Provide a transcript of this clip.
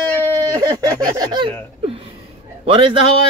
What is the Hawaiian?